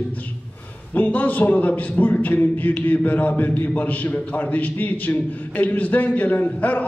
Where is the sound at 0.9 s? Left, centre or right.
Left.